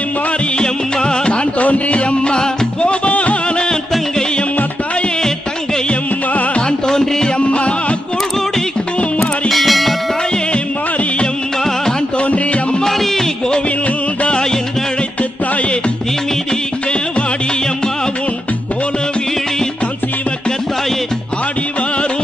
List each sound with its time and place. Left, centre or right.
0.6 s music: left
1.6 s music: left
2.0 s music: left
2.8 s music: left
6.9 s music: left
7.3 s music: left
9.2 s music: centre
12.8 s music: centre